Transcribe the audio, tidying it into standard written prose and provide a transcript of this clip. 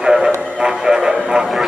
7 1 7 1 3.